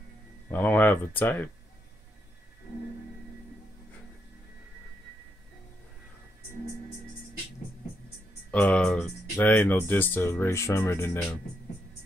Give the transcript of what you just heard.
I don't have a type. That ain't no diss to Rae Sremmurd than them.